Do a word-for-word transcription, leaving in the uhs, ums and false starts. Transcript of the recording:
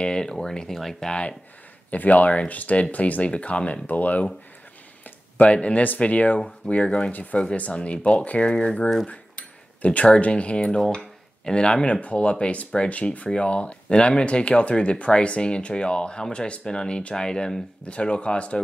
It or anything like that. If y'all are interested, please leave a comment below. But in this video, we are going to focus on the bolt carrier group, the charging handle, and then I'm gonna pull up a spreadsheet for y'all. Then I'm gonna take y'all through the pricing and show y'all how much I spent on each item, the total cost.